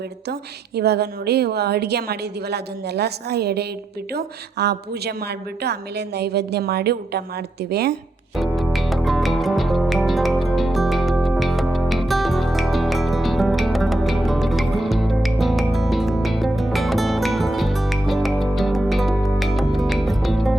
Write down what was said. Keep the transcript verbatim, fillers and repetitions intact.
ಬಿಡ್ತು. ಇವಾಗ ನೋಡಿ, ಅಡುಗೆ ಮಾಡಿದ್ದೀವಲ್ಲ, ಅದನ್ನೆಲ್ಲ ಸಹ ಎಡೆ ಇಟ್ಬಿಟ್ಟು ಆ ಪೂಜೆ ಮಾಡಿಬಿಟ್ಟು ಆಮೇಲೆ ನೈವೇದ್ಯ ಮಾಡಿ ಊಟ ಮಾಡ್ತೀವಿ.